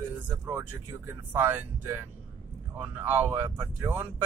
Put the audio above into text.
The project you can find on our Patreon.